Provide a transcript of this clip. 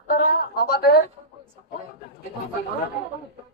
আমাদের।